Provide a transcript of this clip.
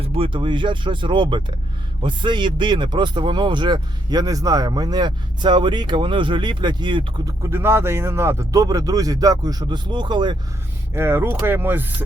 Будете виїжджати, щось робите. Оце єдине, просто воно вже, я не знаю, мене ця аварійка, вони вже ліплять її куди треба і не треба. Добре, друзі, дякую, що дослухали. Рухаємось.